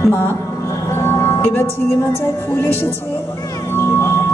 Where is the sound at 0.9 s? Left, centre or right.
Left.